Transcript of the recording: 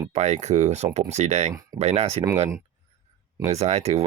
ไปคือทรงผมสีแดง ใบหน้าสีน้ำเงิน มือซ้ายถือ